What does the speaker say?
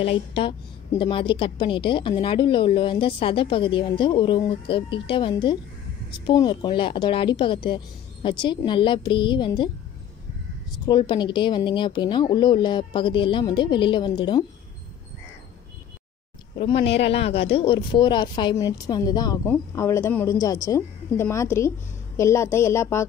லைட்டாக இந்த மாதிரி கட் பண்ணிவிட்டு அந்த நடுவில் உள்ள வந்து சதை பகுதியை வந்து ஒரு உங்கள் கிட்ட வந்து ஸ்பூன் இருக்கும்ல, அதோட அடிப்பக்கத்தை வச்சு நல்லா இப்படி வந்து ஸ்க்ரோல் பண்ணிக்கிட்டே வந்தீங்க அப்படின்னா உள்ளே உள்ள பகுதியெல்லாம் வந்து வெளியில் வந்துடும். ரொம்ப நேரம்லாம் ஆகாது, ஒரு 4 or 5 minutes வந்து தான் ஆகும். அவ்வளோதான், முடிஞ்சாச்சு. இந்த மாதிரி எல்லா.